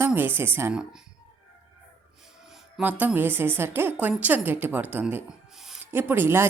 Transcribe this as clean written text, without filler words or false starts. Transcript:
వేసేసాను. మొత్తం వేసేసరికి కొంచెం గట్టి పడుతుంది. ఇప్పుడు ఇలా.